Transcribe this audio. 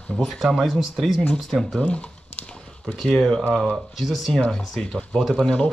Eu vou ficar mais uns 3 minutos tentando, porque diz assim a receita, ó, volta a panela ao